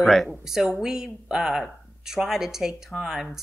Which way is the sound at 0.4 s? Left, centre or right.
Centre.